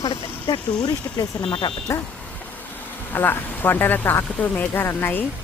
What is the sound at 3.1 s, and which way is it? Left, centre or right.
Speech, left.